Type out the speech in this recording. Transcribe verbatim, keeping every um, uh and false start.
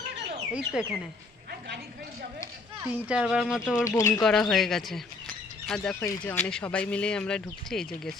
এই তো এখানে তিন চারবার মতো ওর বমি করা হয়ে গেছে। আর দেখো এই যে অনেক সবাই মিলে আমরা ঢুকছি, এই যে গেস্ট।